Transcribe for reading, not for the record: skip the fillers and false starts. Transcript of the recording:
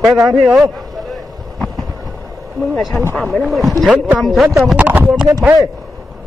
ไปทางที่เขา มึงอะชั้นต่ำไม่ต้องมา ชั้นต่ำชั้นต่ำกูเป็นตำรวจเหมือนกันไป